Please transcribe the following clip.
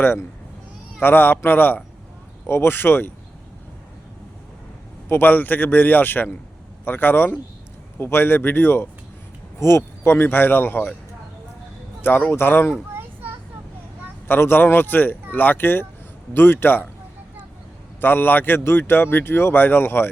করেন, তারা আপনারা অবশ্যই প্রোফাইল থেকে বেরিয়ে আসেন। তার কারণ প্রোফাইলে ভিডিও খুব কমই ভাইরাল হয়। তার উদাহরণ হচ্ছে লাখে দুইটা, তার লাখে দুইটা ভিডিও ভাইরাল হয়।